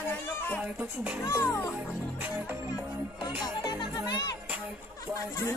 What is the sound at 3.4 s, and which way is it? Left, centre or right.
Music, left.